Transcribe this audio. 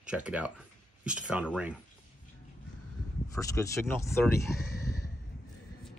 Check it out. Used to found a ring. First good signal, 30.